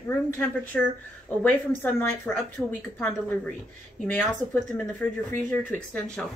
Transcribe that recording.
Room temperature, away from sunlight for up to a week upon delivery. You may also put them in the fridge or freezer to extend shelf